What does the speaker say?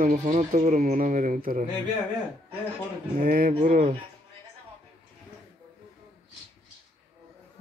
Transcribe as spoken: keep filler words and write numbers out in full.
خانه تو برو، ما نمیریم اون طرف. نه بیا بیا بیا. نه برو.